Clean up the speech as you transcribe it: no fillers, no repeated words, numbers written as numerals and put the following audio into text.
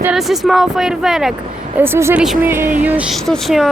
Teraz jest mało fajerwerek. Słyszeliśmy już sztucznie.